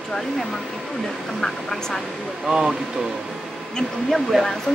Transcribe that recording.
Kecuali memang itu udah kena ke perasaan gue. Oh gitu. Nyentuhnya gue langsung.